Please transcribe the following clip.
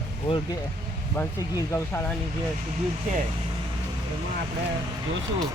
બંસી ગીર ગૌશાળાની જે શિબિર છે એમાં આપણે જોશું.